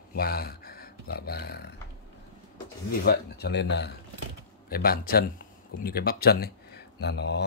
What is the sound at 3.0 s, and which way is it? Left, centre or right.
Speech, left.